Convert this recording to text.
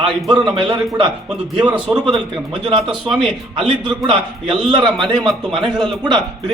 ಆ ಇಬ್ಬರು ನಮ್ಮೆಲ್ಲರಿಗೂ ಕೂಡ ಒಂದು ದೇವರ ಸ್ವರೂಪದಲ್ಲಿ ತಗೊಂಡು ಮಂಜುನಾಥ ಸ್ವಾಮಿ ಅಲ್ಲಿದ್ದರೂ ಕೂಡ ಎಲ್ಲರ ಮನೆ ಮತ್ತು ಮನೆಗಳಲ್ಲೂ ಕೂಡ.